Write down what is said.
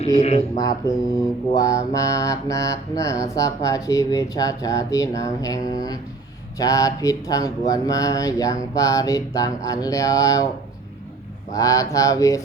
พิลึกมาพึงกลัวมากนักหน้าสัพพชีวิตชาชาตินางแห่ง ชาติพิษทั้งปวงมาอย่างปาริตังอันแล้ว ปาทวิ